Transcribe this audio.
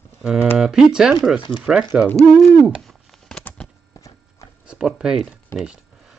Pete Sampras, Refractor. Woo! Spot paid. Nicht.